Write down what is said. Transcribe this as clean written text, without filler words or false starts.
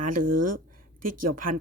หรือที่เกี่ยวพัน